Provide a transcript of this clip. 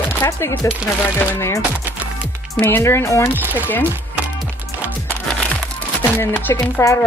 I have to get this whenever I go in there. Mandarin orange chicken. And then the chicken fried